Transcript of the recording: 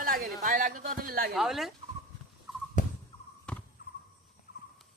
লাগেনি, পায়ে লাগলে তো অত লাগেনি। তাহলে?